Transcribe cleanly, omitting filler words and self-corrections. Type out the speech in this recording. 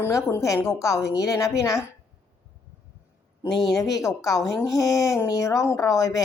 เนื้อขุนแผนเก่าๆอย่างนี้เลยนะพี่นะ นี่นะพี่เก่าๆแห้งๆมีร่องรอยแบบ